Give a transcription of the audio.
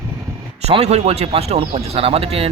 সময় ঘড়ি বলছে 5টা 49, আর আমাদের ট্রেনের।